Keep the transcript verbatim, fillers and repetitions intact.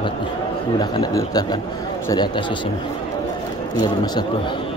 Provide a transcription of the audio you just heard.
Dimudahkan dan dilancarkan, bisa diatasi semua. Hingga bermasa tua.